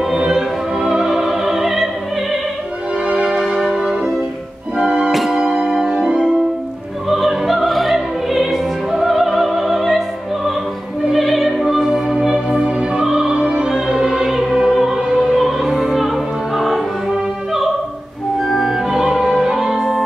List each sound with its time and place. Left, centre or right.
0.0 s opera: centre
3.1 s music: right
3.3 s music: centre
3.8 s french horn: centre
4.7 s music: centre
5.1 s music: centre
7.1 s opera: centre
11.6 s music: centre
12.3 s music: centre
15.0 s opera: centre
18.4 s music: centre
18.9 s opera: centre